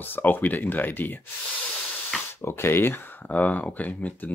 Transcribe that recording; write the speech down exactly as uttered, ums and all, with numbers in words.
Auch wieder in drei D. Okay, äh, okay, mit den